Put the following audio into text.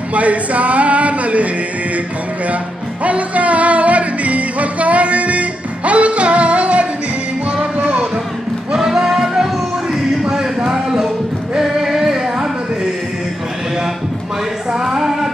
Maysanale konkoya holko waɗini, holko waɗini, holko waɗini moroɗoɗo moroɗoɗo wuri maytalaw e anale konkoya maysa.